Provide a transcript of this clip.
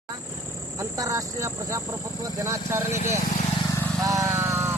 ಅಂತಾರಾಷ್ಟ್ರೀಯ ಪ್ರಜಾಪ್ರಭುತ್ವ ದಿನಾಚರಣೆಗೆ.